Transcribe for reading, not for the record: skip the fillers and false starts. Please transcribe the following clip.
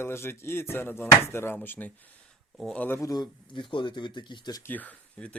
Лежить, і це на 12-рамочний. О, але буду відходити від таких тяжких.